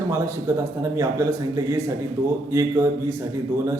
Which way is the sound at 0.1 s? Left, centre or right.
Centre.